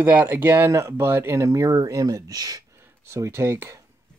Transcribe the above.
That again, but in a mirror image. So we take